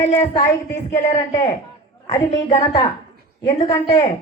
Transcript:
MLA స్థాయికి తీసుకెళ్లారంటే అది మీ ఘనత. ఎందుకంటే.